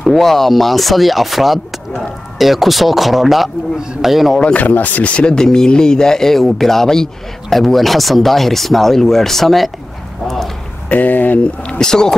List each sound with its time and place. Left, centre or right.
0.0 s speech: centre
4.4 s speech: centre
4.6 s speech: left; by 9.7 s centre
10.2 s a sound: centre
10.9 s speech: left; by 12.2 s centre